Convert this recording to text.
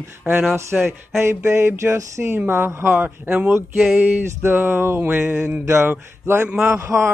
And I'll say, hey babe, just see my heart, and we'll gaze the window like my heart.